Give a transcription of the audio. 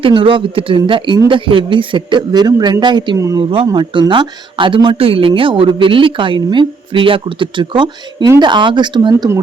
500 ரூபா வித்துட்டு இருந்த இந்த ஹெவி செட்டு வெறும் 2300 ரூபா மட்டும்தான். அது மட்டும் இல்லைங்க, ஒரு வெள்ளி காயினுமே ஃப்ரீயாக கொடுத்துட்ருக்கோம். இந்த ஆகஸ்ட் மந்த்.